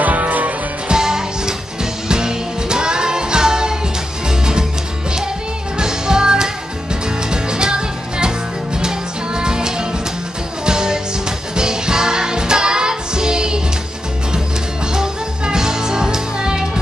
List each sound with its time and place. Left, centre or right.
0.0 s music: right
0.8 s music: centre
5.8 s music: centre
14.9 s music: centre